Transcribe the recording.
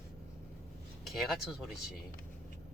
개 같은 소리지.